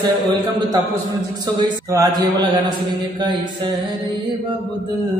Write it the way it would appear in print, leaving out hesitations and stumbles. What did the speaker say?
Welcome to Tapas music. So guys, तो आज ये वाला गाना सुनेंगे, कैसे रे बाबू दिल।